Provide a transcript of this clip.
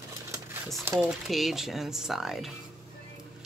This whole page inside.